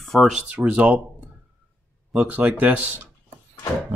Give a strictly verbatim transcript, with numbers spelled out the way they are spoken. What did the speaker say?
First result looks like this.